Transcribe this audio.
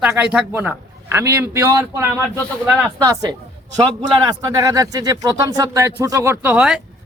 তাকাই থাকবো না। আমি এমপি হওয়ার পর আমার যতগুলা রাস্তা আছে সবগুলা রাস্তা দেখা যাচ্ছে যে প্রথম সপ্তাহে ছোট করতে হয়।